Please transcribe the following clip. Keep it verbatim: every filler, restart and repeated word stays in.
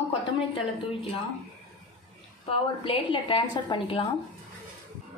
கொத்தமல்லி தழை தூவிக்கலாம். இப்போ ஒரு பிளேட்டில் ட்ரான்ஸ்ஃபர் பண்ணிக்கலாம்.